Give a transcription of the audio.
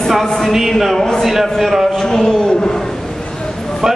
9 سنين عزل فراشه.